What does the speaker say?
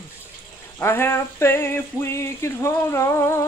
I have faith we can hold on.